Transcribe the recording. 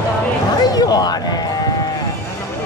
ないよあれ。